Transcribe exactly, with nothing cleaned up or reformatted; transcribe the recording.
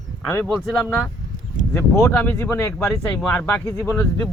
আমি বলছিলাম না যে ভোট আমি জীবনে একবারই চাইবো, আর বাকি জীবনে যদি।